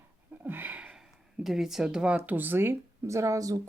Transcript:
Дивіться, два тузи зразу.